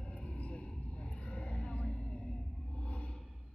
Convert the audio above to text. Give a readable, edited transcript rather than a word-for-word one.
Decisions.